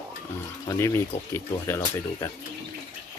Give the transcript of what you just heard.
วันนี้มีกบกี่ตัวเดี๋ยวเราไปดูกัน